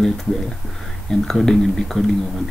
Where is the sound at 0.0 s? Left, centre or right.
Centre.